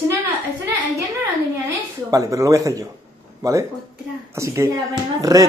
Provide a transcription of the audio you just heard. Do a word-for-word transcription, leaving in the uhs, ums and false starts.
Eso no, eso no, ayer no lo tenían eso. Vale, pero lo voy a hacer yo, ¿vale? Otra. Así que reto.